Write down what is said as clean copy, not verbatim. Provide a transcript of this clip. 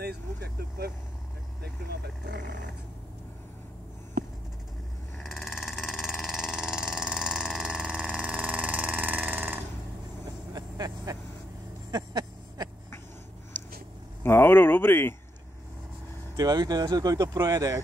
Zvuk, jak to má tak. Náhodou dobrý. Ty, já bych nevěřil, kolik to projede.